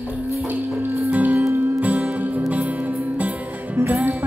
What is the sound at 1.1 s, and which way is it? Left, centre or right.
Music, right.